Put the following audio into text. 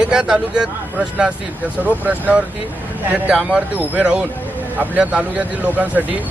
जे काय तालुक्यात प्रश्न असतील त्या सर्व प्रश्नावरती ते त्यामावरती उभे राहून आपल्या तालुक्यातील लोकांसाठी.